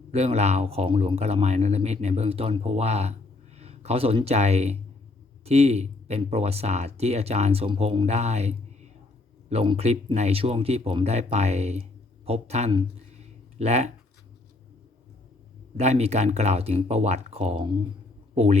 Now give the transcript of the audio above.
เรื่องราวของหลวงกะละไมนฤมิตในเบื้องต้นเพราะว่า เขาสนใจ ที่เป็นประวัติศาสตร์ที่อาจารย์สมพงษ์ได้ ลงคลิปในช่วงที่ผมได้ไป พบท่าน และ ได้มีการกล่าวถึงประวัติของปู่